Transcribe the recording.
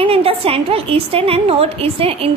In the central, eastern and northeastern India.